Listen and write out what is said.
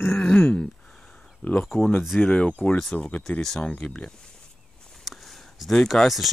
lahko nadzirajo okolico, v kateri se on giblje. Zdaj, kaj se še